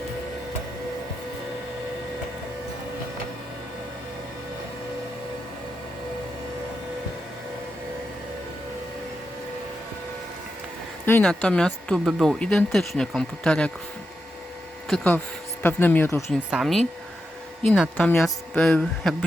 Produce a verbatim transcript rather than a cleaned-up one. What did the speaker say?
No i natomiast tu by był identyczny komputerek, tylko z pewnymi różnicami. I natomiast by jakby